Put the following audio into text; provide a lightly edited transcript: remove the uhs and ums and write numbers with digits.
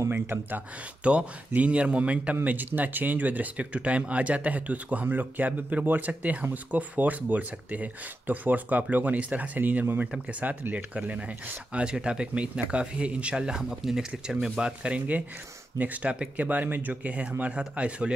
Momentum था। तो linear momentum में जितना change with respect to time आ जाता है तो उसको हम लोग क्या भी फिर बोल सकते हैं, हम उसको फोर्स बोल सकते हैं। तो फोर्स को आप लोगों ने इस तरह से लीनियर मोमेंटम के साथ रिलेट कर लेना है। आज के टॉपिक में इतना काफ़ी है। इंशाल्लाह हम अपने नेक्स्ट लेक्चर में बात करेंगे नेक्स्ट टॉपिक के बारे में, जो कि है हमारे साथ आइसोलेट।